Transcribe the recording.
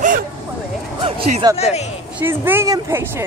She's up there. She's being impatient.